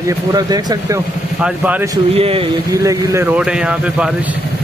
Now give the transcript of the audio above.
ये पूरा देख सकते हो, आज बारिश हुई है, ये गीले गीले रोड है यहाँ पे बारिश।